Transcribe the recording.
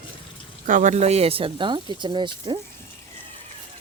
కవర్లో వేసేద్దాం kitchen waste.